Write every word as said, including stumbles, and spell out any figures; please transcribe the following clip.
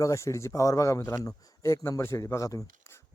बघा शेळीची पावर बघा मित्रांनो, एक नंबर शेळी बघा तुम्ही.